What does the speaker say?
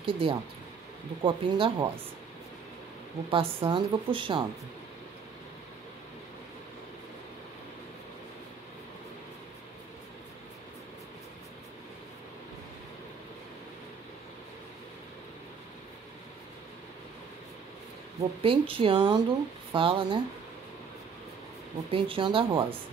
Aqui dentro do copinho da rosa. Vou passando e vou puxando. Vou penteando, fala, né? Vou penteando a rosa.